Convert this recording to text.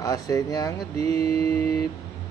AC-nya ngedip.